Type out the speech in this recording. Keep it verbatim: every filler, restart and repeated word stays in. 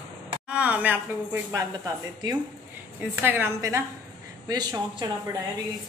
हाँ, मैं आप लोगों को एक बात बता देती हूँ, इंस्टाग्राम पे ना मुझे शौक चढ़ा पड़ा है रील्स।